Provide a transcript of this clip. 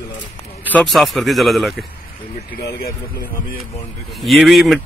सब साफ कर दिया जला जला के। मिट्टी डाल के मतलब यहाँ भी बाउंड्री। ये भी।